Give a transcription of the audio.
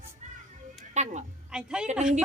Tang lo. Ai thai. Nang.